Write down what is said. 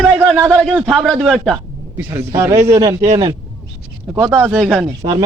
ভাই কর, না তাহলে কিন্তু থাবড়া দিব একটা। স্যার, এই যে নেন, টিয়া নেন। কত আছে এখানে? স্যার।